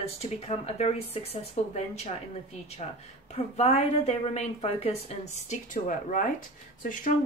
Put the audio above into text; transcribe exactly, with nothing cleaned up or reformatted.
To become a very successful venture in the future, provided they remain focused and stick to it, right? So strong.